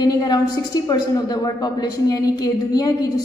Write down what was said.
Around 60% of the world population, यानी कि दुनिया की जो।